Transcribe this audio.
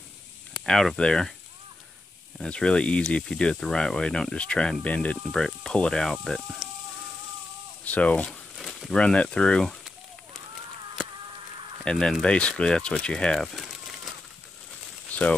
Out of there. And it's really easy if you do it the right way. Don't just try and bend it and pull it out. But so you run that through, and then basically that's what you have. So.